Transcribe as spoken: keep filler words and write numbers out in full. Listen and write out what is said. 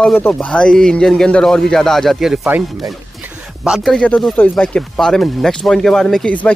तो भाई इंजन के अंदर और भी ज़्यादा आ जाती है रिफाइनमेंट। बात करी जाए तो दोस्तों इस बाइक के बारे में नेक्स्ट पॉइंट के बारे में कि इस बाइक।